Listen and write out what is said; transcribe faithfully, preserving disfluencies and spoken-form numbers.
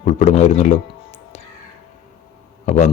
ഉൾപ്പെടുമായിരുന്നല്ലോ. അപ്പോൾ.